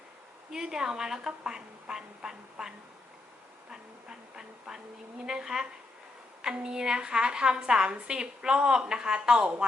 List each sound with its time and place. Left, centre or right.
0.5 s a woman's voice: centre